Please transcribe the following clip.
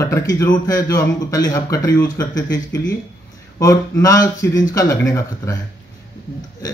Cutter की जरूरत है जो हम पहले hub cutter use करते थे इसके लिए, और ना सिरिंज का लगने का खतरा है।